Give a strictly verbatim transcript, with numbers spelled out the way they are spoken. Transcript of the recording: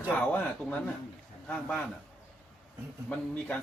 ข่าวว่าตรงนั้นน่ะ ข้างบ้านอ่ะ มันมีการ